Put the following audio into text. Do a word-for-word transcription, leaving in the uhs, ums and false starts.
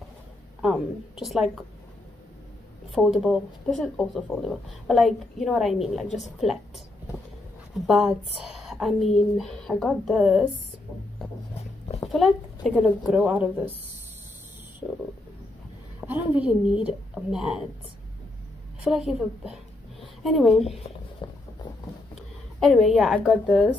Um, just like foldable. This is also foldable, but like, you know what I mean, like just flat. But I mean, I got this. I feel like they're gonna grow out of this, so I don't really need a mat. I feel like if a, anyway, anyway, yeah, I got this.